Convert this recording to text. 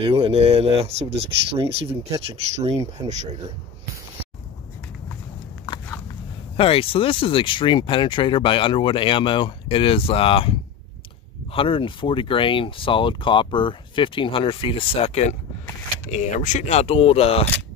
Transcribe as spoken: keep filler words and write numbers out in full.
And then uh, see what this extreme, see if we can catch Extreme Penetrator. All right, so this is Extreme Penetrator by Underwood Ammo. It is uh, one hundred forty grain solid copper, fifteen hundred feet a second. And we're shooting out the old uh,